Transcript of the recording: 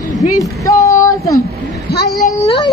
Restores. Hallelujah.